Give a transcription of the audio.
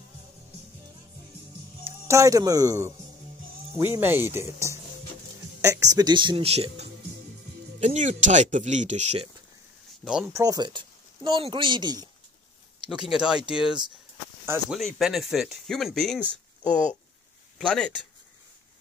Taidamo, we made it. Expedition ship. A new type of leadership. Non-profit, non-greedy. Looking at ideas as will they benefit human beings or planet?